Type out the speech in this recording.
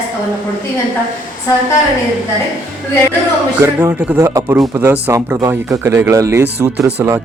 ಅವನ್ನು ಕೊಡ್ತೀವಿ ಅಂತ ಸಹಕಾರ ನೀಡಿದ್ದಾರೆ. ಇವೆರಡೂ ಮಿಶ್ರಣ. ಕರ್ನಾಟಕದ ಅಪರೂಪದ ಸಾಂಪ್ರದಾಯಿಕ ಕಲೆಗಳಲ್ಲಿ ಸೂತ್ರಸಲಾ.